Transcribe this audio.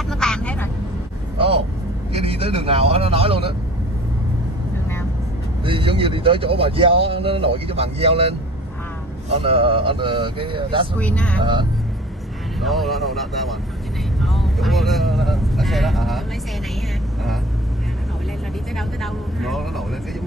Nó tan hết rồi. Ồ, cái đi tới đường nào á nó nói luôn đó. Đường nào? Đi giống như đi tới chỗ mà gieo á, nó nổi cái bảng gieo lên. À. On the cái screen á hả? À. No, not that one. Cái này. Oh, chỗ lái xe đó. À. Lái xe này hả? À. À, nó nổi lên là đi tới đâu tới đâu luôn hả? Nó nổi lên cái giống.